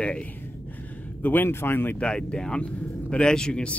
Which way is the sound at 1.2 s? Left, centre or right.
Left.